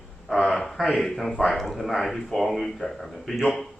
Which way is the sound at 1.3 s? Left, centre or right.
Left.